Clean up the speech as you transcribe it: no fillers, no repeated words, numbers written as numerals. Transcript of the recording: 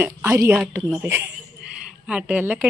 അരിയാട്ടുന്നത്. ആട്ടുകല്ലൊക്കെ.